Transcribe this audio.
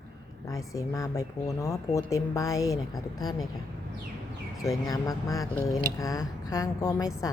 ลายเสมาใบโพเนาะโพเต็มใบนะคะ ทุกท่านเนี่ยค่ะ สวยงามมากๆเลยนะคะ ข้างก็ไม่สั่น